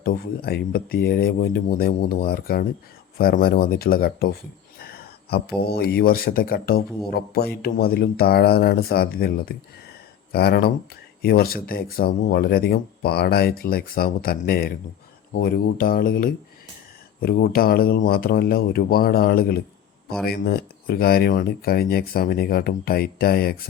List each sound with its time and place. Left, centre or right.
0.0 s speech: left
4.8 s a sound: left
5.5 s speech: left